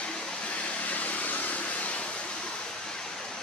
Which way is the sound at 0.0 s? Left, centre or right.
Left.